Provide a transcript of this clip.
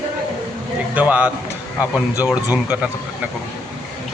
एकदम आत आपण जवळ झूम करण्याचा प्रयत्न करू.